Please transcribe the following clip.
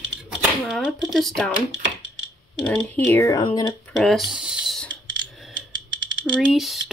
I'm gonna put this down, and then here I'm gonna press restart.